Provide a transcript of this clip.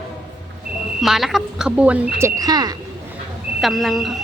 มาแล้วครับขบวน 75กำลัง